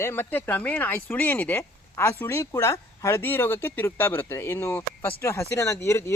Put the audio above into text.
ಮತ್ತೆ ಕ್ರಮೇಣ ಆ ಸುಳಿ ಏನಿದೆ ಆ ಸುಳಿ ಕೂಡ ಹಳದಿ ರೋಗಕ್ಕೆ ತಿರುಗ್ತಾ ಬರುತ್ತದೆ. ಇನ್ನು ಫಸ್ಟ್ ಹಸಿರನ್ನ.